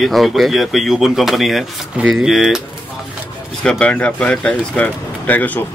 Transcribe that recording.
ये आपका यूबोन कंपनी है। जी। ये इसका ब्रांड है आपका है इसका टाइगर श्रॉफ।